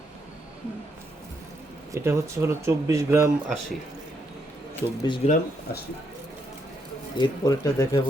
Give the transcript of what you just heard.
এটা হচ্ছে হলো 24 গ্রাম 80, 24 গ্রাম 80। এরপরেরটা দেখাবো।